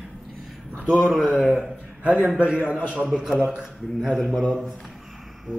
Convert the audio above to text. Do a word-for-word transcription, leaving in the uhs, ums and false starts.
دكتور، هل ينبغي أن أشعر بالقلق من هذا المرض؟